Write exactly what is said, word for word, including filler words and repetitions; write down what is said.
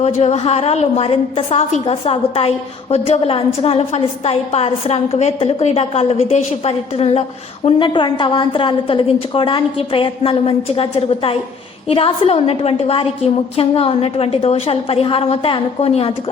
రోజు వ్యవహారాలు మరింత సాఫీగా సాగుతాయి. ఉద్యోగుల అంచనాలు ఫలిస్తాయి. పారిశ్రామికవేత్తలు, క్రీడాకారులు విదేశీ పర్యటనలో ఉన్నటువంటి అవాంతరాలు తొలగించుకోవడానికి ప్రయత్నాలు మంచిగా జరుగుతాయి. ఈ రాశిలో ఉన్నటువంటి వారికి ముఖ్యంగా ఉన్నటువంటి దోషాలు పరిహారం అవుతాయి. అనుకోని.